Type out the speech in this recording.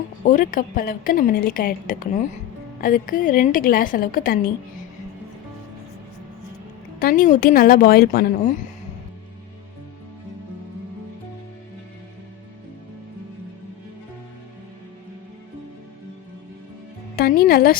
ஒரு கப் அளவுக்கு நம்ம நெல்லிக்காய் எடுத்துக்கணும். அதுக்கு 2 கிளாஸ் அளவுக்கு தண்ணி ஊற்றி நல்லா பாயில் பண்ணணும். தண்ணி நல்லா